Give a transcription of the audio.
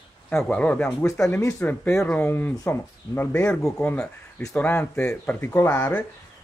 Ecco qua, allora abbiamo 2 stelle Michelin per insomma, un albergo con ristorante particolare.